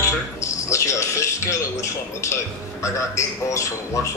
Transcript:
What you got, fish scale or which one? What type? I got 8 balls for 1.